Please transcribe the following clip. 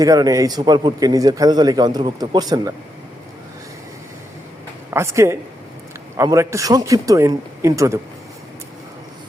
কারণে এই সুপারফুডকে নিজের খাদ্য তালিকায় অন্তর্ভুক্ত করছেন না। আজকে আমরা একটা সংক্ষিপ্ত ইন্ট্রো দেব।